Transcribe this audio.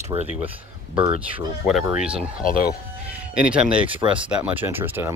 Trustworthy with birds for whatever reason, although anytime they express that much interest in them,